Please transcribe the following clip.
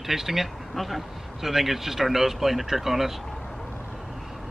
Tasting it. Okay. So I think it's just our nose playing a trick on us.